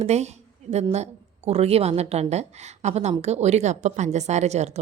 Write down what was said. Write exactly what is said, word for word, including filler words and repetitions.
ഇതേ ഇതൊന്ന് കുറുകി വന്നിട്ടുണ്ട്. അപ്പോൾ നമുക്ക് ഒരു കപ്പ് പഞ്ചസാര ചേർത്ത്.